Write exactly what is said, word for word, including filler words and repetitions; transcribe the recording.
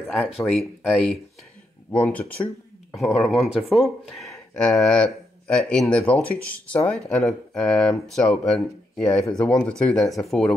It's actually a one to two or a one to four uh, uh, in the voltage side, and a, um, so and yeah, if it's a one to two, then it's a four to